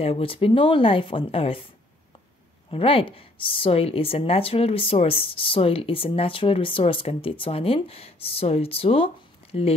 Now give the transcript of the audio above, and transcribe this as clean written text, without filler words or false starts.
There would be no life on earth. Alright, soil is a natural resource. Soil is a natural resource kan tih chuanin soil chu.